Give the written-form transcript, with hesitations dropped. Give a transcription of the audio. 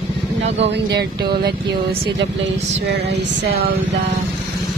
I'm now going there to let you see the place where I sell the